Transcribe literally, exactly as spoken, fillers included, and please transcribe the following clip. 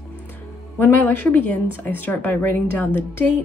When my lecture begins, I start by writing down the date.